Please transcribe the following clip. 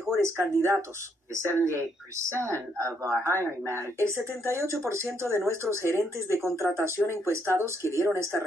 Mejores candidatos. 78% of our hiring managers. El 78% de nuestros gerentes de contratación encuestados que dieron esta